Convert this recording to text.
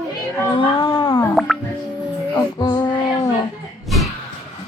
우와. 어구.